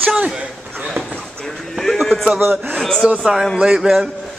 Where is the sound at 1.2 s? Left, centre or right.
Centre.